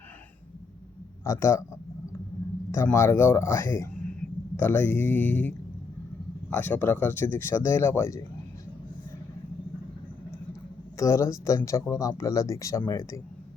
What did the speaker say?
आता त्या मार्गावर आहे त्याला ही अशा प्रकारची दीक्षा द्यायला पाहिजे, तरच त्यांच्याकडून आपल्याला दीक्षा मिळते.